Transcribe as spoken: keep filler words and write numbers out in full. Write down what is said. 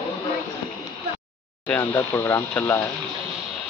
अंदर प्रोग्राम चल रहा है।